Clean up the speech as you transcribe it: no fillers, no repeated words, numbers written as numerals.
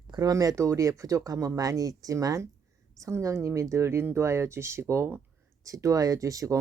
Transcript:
그럼에도 우리의 부족함은 많이 있지만 성령님이 늘 인도하여 주시고 지도하여 주시고.